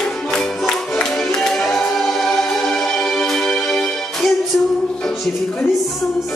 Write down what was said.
Bientôt, j'ai fait connaissance.